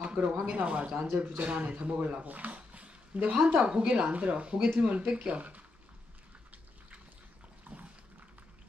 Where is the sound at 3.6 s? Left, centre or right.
Right.